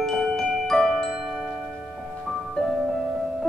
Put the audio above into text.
(no speech)